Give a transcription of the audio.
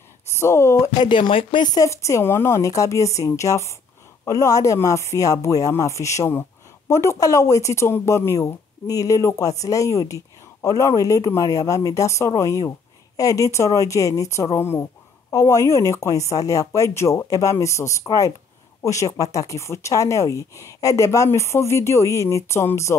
So ẹ dẹ̀ mọ̀ pé safety wọn náà ní kábíyèsí ń jà fún. Ọlọ́run á dẹ̀ máa fi ààbò ẹ̀, á máa fi ṣọ́ wọn. Mo dúpẹ́ lọ́wọ́ etí tó ń gbọ́ mi o ní ilé lóko àti lẹ́yìn odi. Ọlọ́run Elédùmarè á bá mi dá sọ̀rọ̀ yín o. Ẹ ní tọrọ jẹ, ẹ ní tọrọ mu o. Ọwọ́ yín ò ní kan ìsàlẹ̀ àpò. Ẹ jọ̀ọ́, ẹ bá mi subscribe, ó ṣe pàtàkì fún channel yìí. Ẹ dẹ̀ bá mi fún fídíò yìí ní thumbs up.